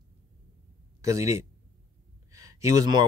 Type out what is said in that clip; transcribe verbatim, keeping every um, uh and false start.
'Cause he did. He was more